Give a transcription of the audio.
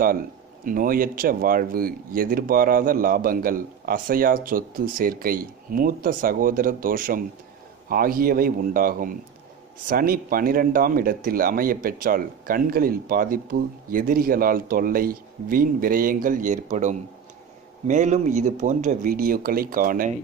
நோயற்ற வாழ்வு, எதிர்பாராத லாபங்கள், அசையா சொத்து சேர்க்கை, மூத்த சகோதர தோஷம் ஆகியவை உண்டாகும். சனி 12ஆம் இடத்தில் அமைய பெற்றால் கண்களில் பாதிப்பு, எதிரிகளால் தொல்லை, வீண் விரயங்கள் ஏற்படும். மேலும் இது போன்ற வீடியோக்களை காண.